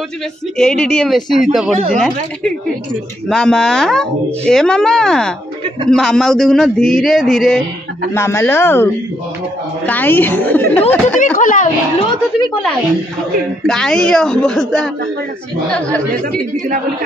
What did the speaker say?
ଏଇଠି ଟିକେ ବେଶୀ ଶୀତ ପଡୁଛି ନା? ମାମା, ଏ ମାମା, ମାମାକୁ ଦେଖୁନ, ଧୀରେ ଧୀରେ। ମାମା ଲୋ, କାଇଁ ବ୍ଲୁଟୁଥ ବି ଖୋଲା ହଉନି, ବ୍ଲୁଟୁଥ ବି ଖୋଲା ହଉନି। କାଇଁ ଏ ଅବସ୍ଥା?